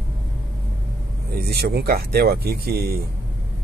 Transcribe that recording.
Existe algum cartel aqui que.